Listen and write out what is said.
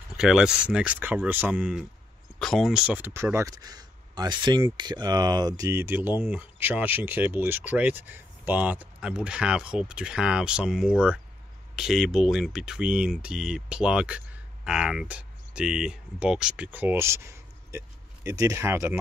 Okay, let's next cover some cons of the product. I think the long charging cable is great, but I would have hoped to have some more cable in between the plug and the box, because it did have that.